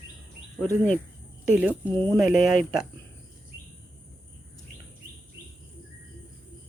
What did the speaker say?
ഒരു ഞെട്ടിൽ മൂന്നിലയായിട്ടാണ്.